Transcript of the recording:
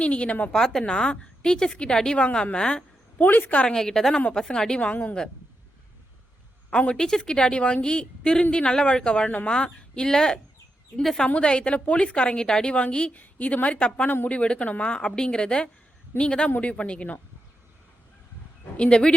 இன்றைக்கி நம்ம பார்த்தோன்னா டீச்சர்ஸ் கிட்ட அடி வாங்காமல் போலீஸ்காரங்க கிட்ட தான் நம்ம பசங்க அடி வாங்குங்க. அவங்க டீச்சர்ஸ் கிட்ட அடி வாங்கி திருந்தி நல்ல வாழ்க்கை வாழணுமா, இல்லை இந்த சமுதாயத்தில் போலீஸ்காரங்கிட்ட அடி வாங்கி இது மாதிரி தப்பான முடிவு எடுக்கணுமா அப்படிங்கிறத நீங்கள் தான் முடிவு பண்ணிக்கணும். இந்த வீடியோ.